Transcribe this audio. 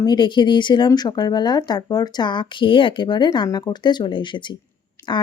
আমি রেখে দিয়েছিলাম সকালবেলা, তারপর চা খেয়ে একেবারে রান্না করতে চলে এসেছি। আর